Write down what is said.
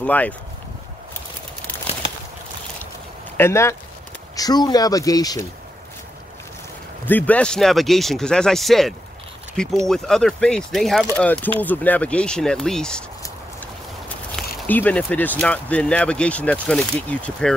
life. And that true navigation, the best navigation, because as I said, people with other faiths, they have tools of navigation at least, even if it is not the navigation that's going to get you to paradise.